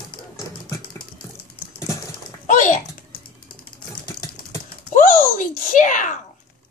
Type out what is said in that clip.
Oh yeah! Holy cow!